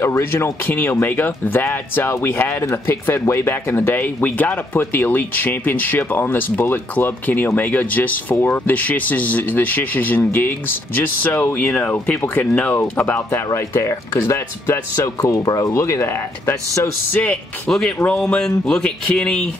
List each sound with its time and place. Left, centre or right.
0.0 s speech: left
13.6 s speech: left
17.1 s speech: centre
17.6 s speech: centre
17.9 s speech: centre